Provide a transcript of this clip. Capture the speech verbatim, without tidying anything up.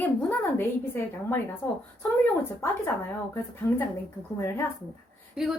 이게 무난한 네이비색 양말이라서 선물용으로 진짜 딱이잖아요. 그래서 당장 냉큼 구매를 해왔습니다. 그리고.